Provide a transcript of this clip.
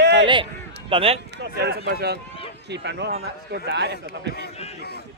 Herlig. Daniel, ser du så bare sånn, keeperen nå, han står der etter at han ble vist på.